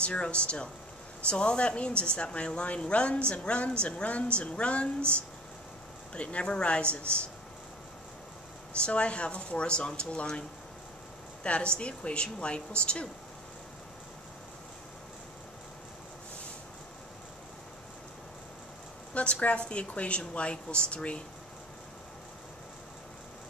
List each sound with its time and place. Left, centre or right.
0.0 s a woman's voice: left
6.1 s a woman's voice: left
8.8 s a woman's voice: left
11.4 s a woman's voice: left
19.1 s a woman's voice: left